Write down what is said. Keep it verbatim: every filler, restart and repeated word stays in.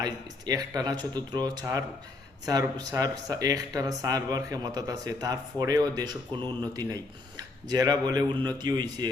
একটানা চতুর্থ চার চার চার একটানা চারবার ক্ষমতাত আছে, তারপরেও দেশের কোনো উন্নতি নাই। যারা বলে উন্নতি হইছে।